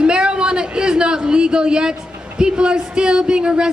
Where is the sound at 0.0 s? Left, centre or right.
Right.